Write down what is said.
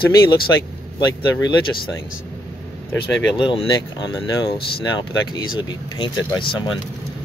To me, looks like the religious things. There's maybe a little nick on the nose, snout, but that could easily be painted by someone.